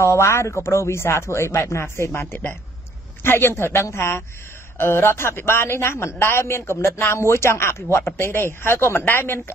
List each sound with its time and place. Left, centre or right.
0.0 s speech: left